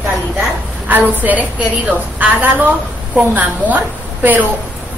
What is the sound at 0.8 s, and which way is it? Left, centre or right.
A woman's voice, right.